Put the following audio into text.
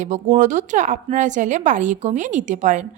গুঁড়ো দুধটা আপনারা চাইলে বাড়িয়ে কমিয়ে নিতে পারেন।